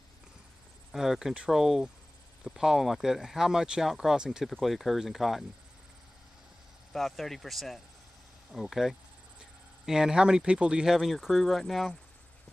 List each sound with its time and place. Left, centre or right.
0.9 s speech: centre
4.5 s speech: centre
6.9 s speech: centre
11.0 s speech: centre